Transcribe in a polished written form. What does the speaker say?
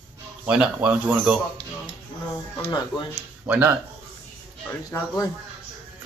Why not? Why don't you want to go? Fuck no. No, I'm not going. Why not? I'm just not going.